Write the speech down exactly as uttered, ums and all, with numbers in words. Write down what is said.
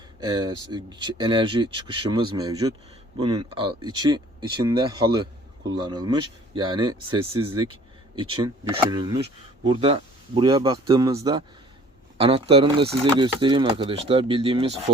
E, enerji çıkışımız mevcut. Bunun içi içinde halı kullanılmış. Yani sessizlik için düşünülmüş. Burada buraya baktığımızda anahtarını da size göstereyim arkadaşlar. Bildiğimiz.